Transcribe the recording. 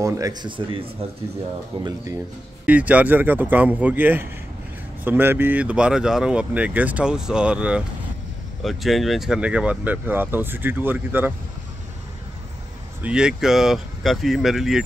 Accessories हर चीज़ यहाँ आपको मिलती हैं। चार्जर का तो काम हो गया है, तो मैं अभी दोबारा जा रहा हूँ अपने गेस्ट हाउस और चेंज वेंज करने के बाद मैं फिर आता हूँ सिटी टूर की तरफ। तो ये एक काफ़ी मेरे लिए।